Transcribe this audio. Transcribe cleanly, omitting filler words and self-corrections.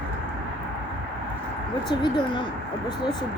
Бо це відео нам обійшлося.